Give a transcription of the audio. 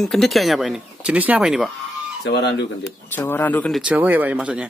Kendit kayaknya Pak ini. Jenisnya apa ini Pak? Jawa Randu kendit. Jawa Randu kendit Jawa ya Pak ya maksudnya.